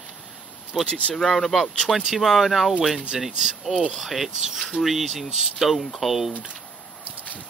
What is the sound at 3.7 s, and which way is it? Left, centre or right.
Speech, right.